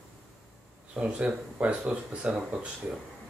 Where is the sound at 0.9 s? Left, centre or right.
Centre.